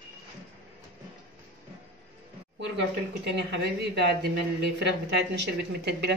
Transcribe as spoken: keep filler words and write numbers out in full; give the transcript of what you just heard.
ورجعت لكم تاني يا حبايبي بعد ما الفراخ بتاعتنا شربت من التتبيله.